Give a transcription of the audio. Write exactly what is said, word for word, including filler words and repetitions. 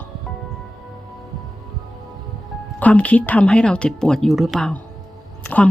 ความคิดทำให้เราเจ็บปวดอยู่หรือเปล่า ความ